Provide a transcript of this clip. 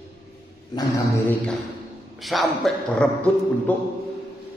Nang Amerika sampai berebut untuk.